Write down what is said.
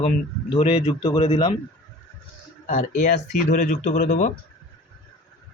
ধরে যুক্ত করে দিলাম, আর এ আর সি ধরে যুক্ত করে দেবো।